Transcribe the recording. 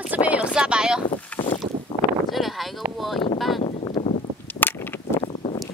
这边有沙白哟，这里还有一个窝一半的。